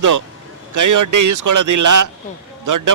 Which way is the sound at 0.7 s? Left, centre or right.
Right.